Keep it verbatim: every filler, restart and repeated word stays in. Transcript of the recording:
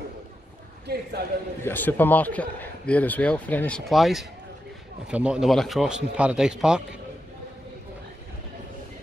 You've got a supermarket there as well for any supplies, if you're not in the one across in Paradise Park.